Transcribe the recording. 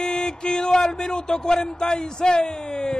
Liquidó al minuto 46.